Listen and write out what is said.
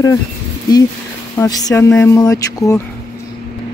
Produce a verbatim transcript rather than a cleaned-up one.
И овсяное молочко.